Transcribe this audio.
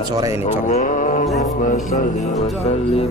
Sore ini, sore.